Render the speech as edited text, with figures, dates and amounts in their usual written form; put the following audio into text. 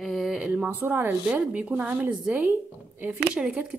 المعصور على البارد بيكون عامل إزاي. في شركات.